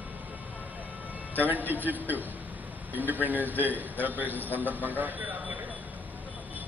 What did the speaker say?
75th Independence Day celebration సందర్భంగా.